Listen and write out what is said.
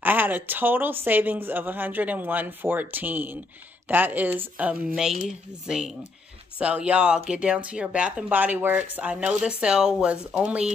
I had a total savings of $101.14. That is amazing. So y'all get down to your Bath and Body Works. I know the sale was only